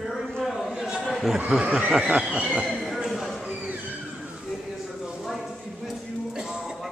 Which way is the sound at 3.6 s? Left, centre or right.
Right.